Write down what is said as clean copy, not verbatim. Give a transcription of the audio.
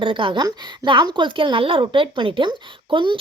பண்ணுறதுக்காக இந்த ஆம்கோல் ஸ்கேல் நல்லா ரொட்டேட் பண்ணிவிட்டு கொஞ்சம்.